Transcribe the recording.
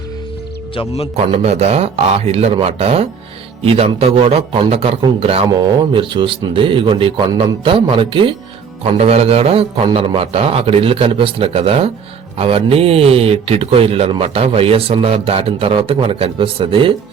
జమ్మ కొండ మీద ఆ హిల్ అనమాట. ఇదంతా కూడా కొండకరకాం గ్రామం మీరు చూస్తుంది. ఇగోండి ఈ కొండంతా మనకి కొండ వెలగాడ కొండ అనమాట. అక్కడ ఇల్లు కనిపిస్తున్నాయి కదా, అవన్నీ టిడ్కో ఇల్లు అనమాట. వైఎస్ఆర్ నగర్ దాటిన తర్వాత మనకు కనిపిస్తుంది.